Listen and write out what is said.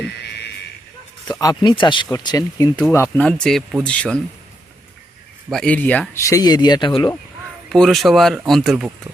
তো আপনি চাষ করছেন, কিন্তু আপনার যে পজিশন বা এরিয়া, সেই এরিয়াটা হলো পৌরসভার অন্তর্ভুক্ত।